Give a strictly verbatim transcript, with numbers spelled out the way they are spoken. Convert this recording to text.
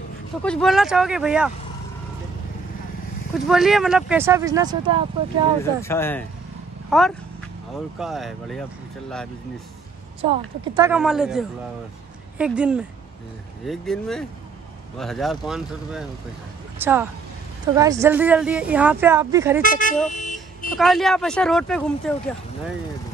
तो कुछ बोलना चाहोगे भैया? कुछ बोलिए, मतलब कैसा बिजनेस होता है आपका, क्या होता है? अच्छा है। और और क्या है, बढ़िया चल रहा है बिजनेस। अच्छा, तो कितना कमा लेते हो एक दिन में? एक दिन में बस हजार पाँच सौ रुपये पैसा। अच्छा, तो गाइस जल्दी जल्दी यहाँ पे आप भी खरीद सकते हो। तो कहा लिया आप ऐसा रोड पे घूमते हो क्या? नहीं।